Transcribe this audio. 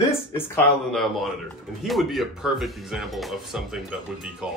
This is Kyle the Nile Monitor, and he would be a perfect example of something that would be called.